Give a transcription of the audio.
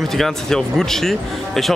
Mich die ganze Zeit hier auf Gucci. Ich hoffe,